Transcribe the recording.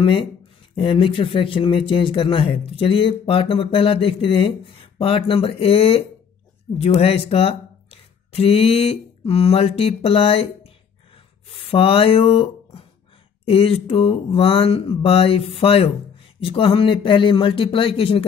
हमें mixed fraction में change करना है। तो चलिए पार्ट नंबर पहला देखते हैं। Part number A जो है इसका 3 multiply 5 is to 1/5। इसको हमने पहले मल्टीप्लाइकेशन।